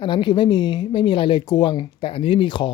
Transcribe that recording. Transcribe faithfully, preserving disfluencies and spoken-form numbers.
อันนั้นคือไม่มีไม่มีอะไรเลยกวง แต่อันนี้มีของ